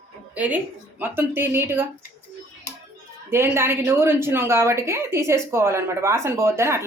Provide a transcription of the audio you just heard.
ఏది మొత్తం నీట్గా దేని దానికి నూరు ఉంచినాం కాబట్టి తీసేసుకోవాలన్నమాట, వాసన పోవద్దని అట్లా.